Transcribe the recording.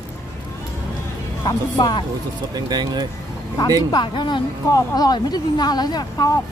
30 บาท โอ้ยสดๆแดงๆเลย 30 บาทเท่านั้นกรอบอร่อยไม่ได้กินนานแล้วเนี่ยชอบ